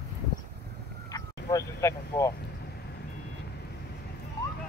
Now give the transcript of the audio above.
First and second floor.